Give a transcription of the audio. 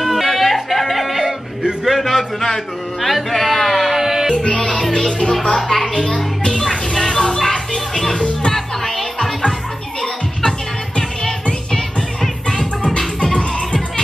It's going out tonight. Oh.